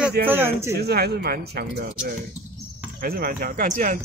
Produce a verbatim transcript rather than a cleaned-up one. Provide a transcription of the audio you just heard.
真的很紧。其实还是蛮强的，对，还是蛮强。干，既然。